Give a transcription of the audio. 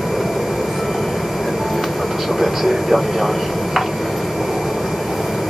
Attention PMC, dernier virage.